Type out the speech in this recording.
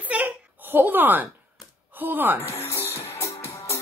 Hold on. Hold on.